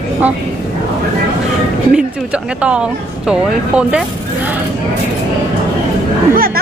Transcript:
Minju chọn cái to không? Trời ơi, khôn thế.